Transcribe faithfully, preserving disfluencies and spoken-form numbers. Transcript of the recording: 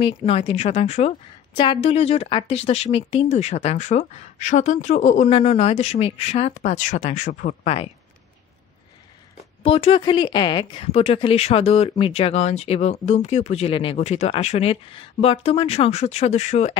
নয় তিন শতাংশ, চার দলীয় জোট আটত্রিশ দশমিক তিন দুই শতাংশ, স্বতন্ত্র ও অন্যান্য নয় দশমিক সাত পাঁচ শতাংশ ভোট পায়। পটুয়াখালী এক, পটুয়াখালী সদর, মির্জাগঞ্জ এবং দুমকি উপজেলা নিয়ে গঠিত আসনের বর্তমান সংসদ সদস্য।